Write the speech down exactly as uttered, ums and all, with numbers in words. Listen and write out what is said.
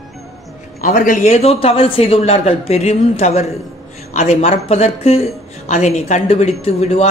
அவர்கள் ஏதோ தவறு செய்துள்ளார்கள், பெரும் தவறு. அதை மறப்பதற்கு அதை நீ கண்டுபிடித்து விடுவாய்.